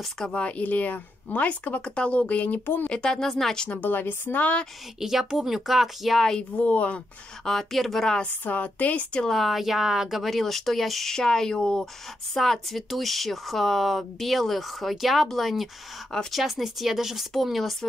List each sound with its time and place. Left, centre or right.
0.2 s speech: centre
2.9 s speech: centre
3.8 s speech: left
5.0 s speech: centre
6.6 s speech: centre
7.4 s speech: centre
8.5 s speech: left
9.2 s speech: centre